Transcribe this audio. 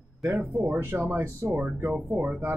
Therefore shall my sword go forth out.